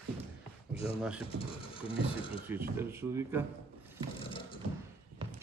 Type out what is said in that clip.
Вже в нашій комісії працює 4 чоловіка.